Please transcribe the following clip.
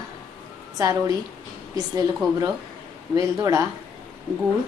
चारोळी, किसलेलं खोबरं, वेलदोडा, गूळ.